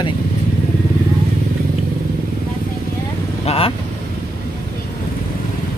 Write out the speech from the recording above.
Nih. Rasanya.